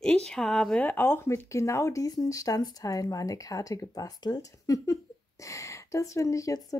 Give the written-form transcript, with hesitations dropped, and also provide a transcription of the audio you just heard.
Ich habe auch mit genau diesen Stanzteilen meine Karte gebastelt. Das finde ich jetzt